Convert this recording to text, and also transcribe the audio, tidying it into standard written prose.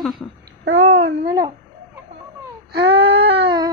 ร้อนไหมลูก